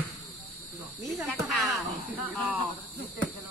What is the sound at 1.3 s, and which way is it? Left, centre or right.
Speech, centre.